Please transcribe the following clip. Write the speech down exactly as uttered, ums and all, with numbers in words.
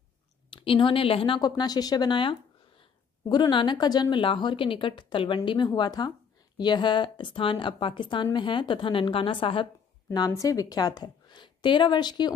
इन्होंने लहना को अपना शिष्य बनाया। गुरु नानक का जन्म लाहौर के निकट तलवंडी में हुआ था। यह स्थान अब पाकिस्तान में है तथा ननकाना साहब नाम से विख्यात है। तेरह वर्ष की।